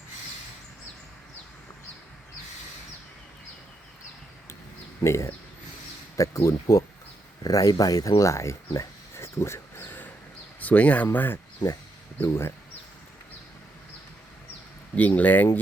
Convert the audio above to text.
นี่ฮะ ตระกูลพวก ไร้ใบทั้งหลายนะ สวยงามมากนะดูฮะ ยิ่งแรง